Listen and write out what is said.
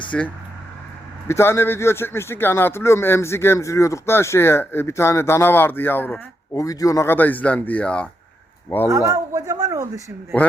Bir tane video çekmiştik yani, hatırlıyor musun? Emzik emziriyorduk da şeye, bir tane dana vardı yavru. O video ne kadar izlendi ya. Vallahi. Ama o kocaman oldu şimdi. O.